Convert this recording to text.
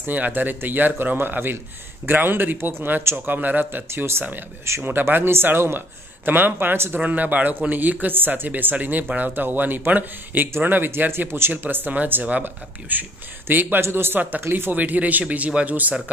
આધારે તૈયાર કરવામાં આવેલ ગ્રાઉન્ડ રિપોર્ટમાં ચોંકાવનારા તથ્યો સામે આવ્યા છે. મોટાભાગની શાળાઓમાં તમામ 5 ધોરણના બાળકોને એક જ સાથે બેસાડીને ભણાવતા હોવાની પણ એક ધોરણના વિદ્યાર્થીએ પૂછેલ પ્રશ્નમાં જવાબ આપ્યો છે. તો એક બાજુ દોસ્તો આ તકલીફો વેઠી રહી છે, બીજી બાજુ સરકાર.